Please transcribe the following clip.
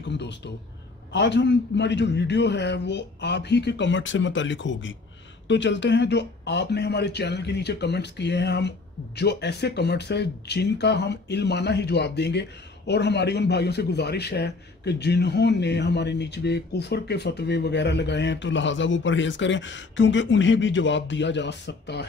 दोस्तों, आज हम हमारी जो वीडियो है वो आप ही के कमेंट से मुतल्लिक होगी। तो चलते हैं, जो आपने हमारे चैनल के नीचे कमेंट्स किए हैं, हम जो ऐसे कमेंट्स हैं जिनका हम इल्माना ही जवाब देंगे। और हमारी उन भाइयों से गुजारिश है कि जिन्होंने हमारे नीचे कुफर के फतवे वगैरह लगाए हैं तो लिहाजा वो परहेज़ करें, क्योंकि उन्हें भी जवाब दिया जा सकता।